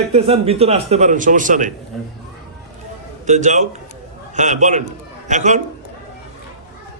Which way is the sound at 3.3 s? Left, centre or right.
Right.